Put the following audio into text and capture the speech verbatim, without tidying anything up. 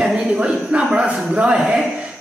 नहीं देखो इतना बड़ा संग्रह है।